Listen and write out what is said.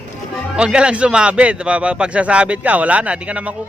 Huwag ka lang sumabit. Pag sasabit ka, wala na. Di ka na makukuha.